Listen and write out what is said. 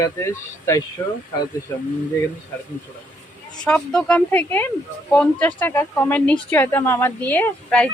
400, 450, এখানে 350 টাকা। সব দোকান থেকে 50 টাকা কমের নিশ্চয়তা মামা দিয়ে প্রাইস।